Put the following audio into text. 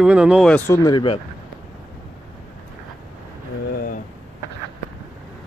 Вы на новое судно, ребят. Да.